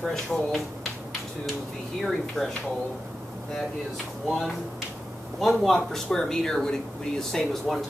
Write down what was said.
Threshold to the hearing threshold, that is 1 watt per square meter would be the same as 1